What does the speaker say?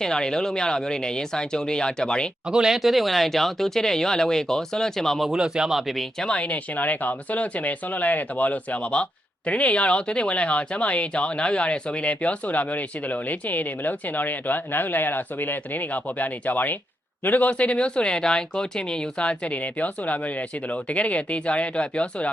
င်တာတွေလုံးလုံးမရတာမျိုးတွေနဲ့ရင်ဆိုင်ကြုံတွေ့ရတတ်ပါတယ်။အခုလည်းသွေးတွေဝင်လိုက်ကြောင်းသူချစ်တဲ့ရွာလက်ဝဲကိုဆွလွတ်ချင်မှာမဟုတ်ဘူးလို့ဆိုရမှာဖြစ်ပြီးကျမ်းမာရေးနဲ့ရှင်လာတဲ့အခါမဆွလွတ်ချင်ပဲဆွလွတ်လိုက်ရတဲ့သဘောလို့ဆိုရမှာပါ။သတင်းတွေရတော့သွေးတွေဝင်လိုက်ဟာကျမ်းမာရေးအကြောင်းအနားယူရတဲ့ဆိုပြီးလဲပြောဆိုတာမျိုးတွေရှိသလိုလေ့ကျင့်ရေးတွေမလုပ်ချင်တော့တဲ့အတွက်အနားယူလိုက်ရတာဆိုပြီးလဲသတင်းတွေကဖော်ပြနေကြပါတယ်။လူတကိုစိတ်တမျိုးဆိုတဲ့အတိုင်းကိုထင်မြင်ယူဆချက်တွေနဲ့ပြောဆိုတာမျိုးတွေလည်းရှိသလိုတကယ်တကယ်တေးကြတဲ့အတွက်ပြောဆိုတာ